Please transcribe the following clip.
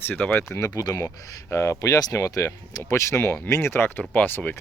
Давайте не будемо пояснювати. Почнемо. Міні-трактор пасовий.